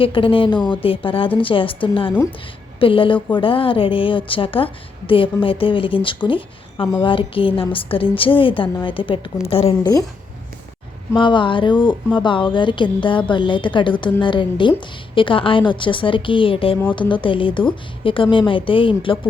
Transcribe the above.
ఇక్కడ నేను దీపారాధన చేస్తున్నాను. పిల్లలు కూడా రెడీ అయ్యి వచ్చాక దీపం అయితే వెలిగించుకుని అమ్మవారికి నమస్కరించి దండం అయితే పెట్టుకుంటారండి. మా వారు మా బావగారు కింద బళ్ళు అయితే కడుగుతున్నారండి. ఇక ఆయన వచ్చేసరికి ఏ టైం అవుతుందో తెలీదు. ఇక మేమైతే ఇంట్లో.